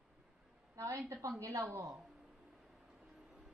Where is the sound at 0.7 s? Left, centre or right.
Right.